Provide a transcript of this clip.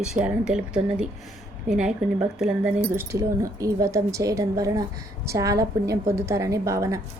విషయాలను తెలుపుతున్నది. వినాయకుని భక్తులందరినీ దృష్టిలోనూ ఈ వ్రతం చేయడం వలన చాలా పుణ్యం పొందుతారని భావన.